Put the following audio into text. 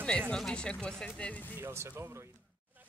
Ne znam više ko se gde vidi. Jel se dobro ide?